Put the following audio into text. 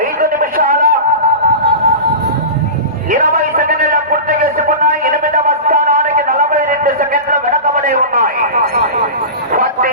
5 నిమిషాల 20 సెకండ్ల పూర్తి చేసుకున్నాయి. 8వ స్థానానికి 42 సెకండ్లు వెనకబడి ఉన్నాయి.